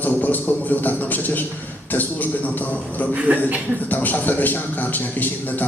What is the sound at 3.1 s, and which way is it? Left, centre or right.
Speech, right.